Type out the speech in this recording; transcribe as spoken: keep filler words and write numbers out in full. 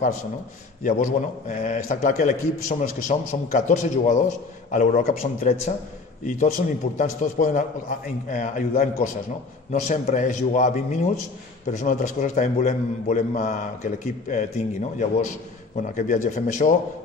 No? Llavors, bueno, eh, està clar que l'equip som els que som, som catorze jugadors, a l'Eurocup són tretze, i tots són importants, tots poden a, a, a, ajudar en coses, no? No sempre és jugar vint minuts, però són altres coses que també volem, volem eh, que l'equip eh, tingui, no? Llavors, bueno, aquest viatge fem això.